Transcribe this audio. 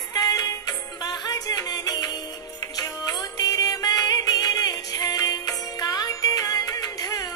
तर बहा जननी ज्योतिर्मय निर्झर काट अंध।